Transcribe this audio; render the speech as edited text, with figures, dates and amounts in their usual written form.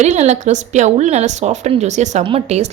வெளியில் நல்லா கிறிஸ்பியாக, உள்ள நல்லா சாஃப்ட் அண்ட் ஜூஸியாக செம்ம டேஸ்ட்.